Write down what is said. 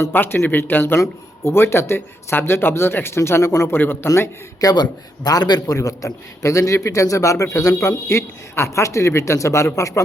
Past indefinite tense বলেন, উভয়টাতে subject object এক্সটেনশনে কোনো পরিবর্তন নাই, কেবল ভার্বের পরিবর্তন। প্রেজেন্ট ইনডিফিনিট টেন্সে ভার্বের প্রেজেন্ট ফর্ম ইট, আর পাস্ট ইনডিফিনিট টেন্সে ভার্বের পাস্ট ফর্ম।